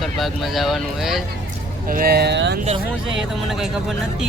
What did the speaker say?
બાગમાં જવાનું છે. હવે અંદર શું છે એ તો મને કઈ ખબર નથી.